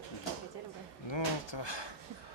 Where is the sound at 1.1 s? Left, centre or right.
Left.